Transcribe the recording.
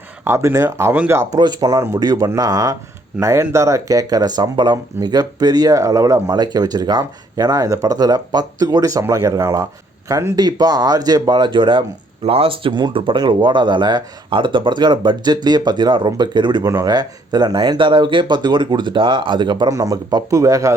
அப்படின்னு அவங்க அப்ரோச் பண்ணலான்னு முடிவு பண்ணால் நயன்தாரா கேட்குற சம்பளம் மிகப்பெரிய அளவில் மலைக்க வச்சுருக்கான். ஏன்னா இந்த படத்தில் 10 கோடி சம்பளம் கேட்டிருக்காங்களாம். கண்டிப்பாக ஆர்ஜே பாலாஜியோட லாஸ்ட் 3 படங்கள் ஓடாதால் அடுத்த படத்துக்கான பட்ஜெட்லேயே பார்த்தீங்கன்னா ரொம்ப கெடுபிடி பண்ணுவாங்க. இதில் நயன்தாராவுக்கே 10 கோடி கொடுத்துட்டா அதுக்கப்புறம் நமக்கு பப்பு வேகாது.